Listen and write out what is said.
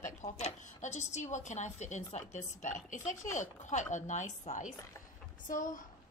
Back pocket. Let's just see what can I fit inside this bag. It's actually quite a nice size. So.